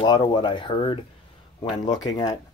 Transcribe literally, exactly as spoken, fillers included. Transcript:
A lot of what I heard when looking at